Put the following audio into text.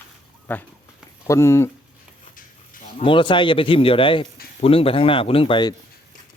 ไป คน มอเตอร์ไซค์อย่าไปทิ่มเดียวได้ ผู้หนึงไปทางหน้า ผู้หนึงไป